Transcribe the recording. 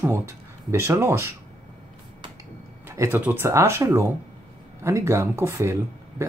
ב-3. את התוצאה שלו אני גם כופל.